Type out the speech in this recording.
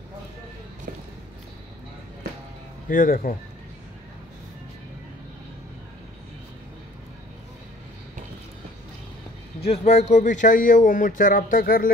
ये देखो, जिस भाई को भी चाहिए वो मुझसे राब्ता कर ले।